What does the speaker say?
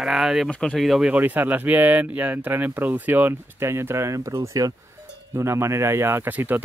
Ahora hemos conseguido vigorizarlas bien, ya entran en producción, este año entrarán en producción de una manera ya casi total.